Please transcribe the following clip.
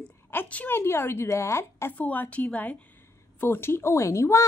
HUNDRED red, FORTY 40 ONEY.